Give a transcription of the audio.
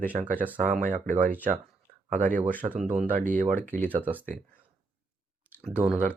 निर्देशांकाच्या सहामाही आकडेवारीच्या आधारे वर्षातून दोनदा डीए वाढ केली जात असते. 2000.